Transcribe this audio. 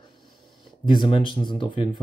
Diese Menschen sind auf jeden Fall.